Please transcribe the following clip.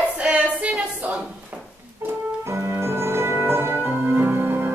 Let's sing a song.